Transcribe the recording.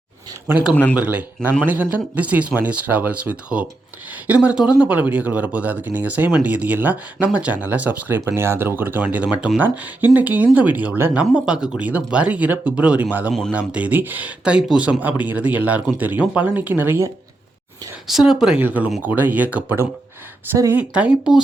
வணக்கம் நண்பர்களே, நான் Manikandan. This is Mani's Travels with Hope. இது மாதிரி தொடர்ந்து பல வீடியோக்கள் வரப்போது. அதுக்கு நீங்கள் செய்ய வேண்டியது எல்லாம் நம்ம சேனலை சப்ஸ்கிரைப் பண்ணி ஆதரவு கொடுக்க வேண்டியது மட்டும்தான். இன்றைக்கி இந்த வீடியோவில் நம்ம பார்க்கக்கூடியது வருகிற பிப்ரவரி மாதம் 1ஆம் தேதி தைப்பூசம் அப்படிங்கிறது எல்லாருக்கும் தெரியும். பழனிக்கு நிறைய சிறப்பு ரயில்களும் கூட இயக்கப்படும். சரி, தைப்பூச.